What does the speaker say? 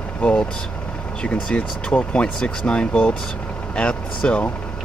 Volts. As you can see, it's 12.69 volts at the cell.